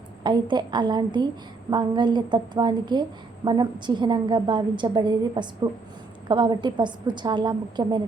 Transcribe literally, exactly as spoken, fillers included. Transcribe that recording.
అయితే అలాంటి మాంగళ్యతత్వానికే మనం చిహ్నంగా భావించబడేది పసుపు. కాబట్టి పసుపు చాలా ముఖ్యమైన.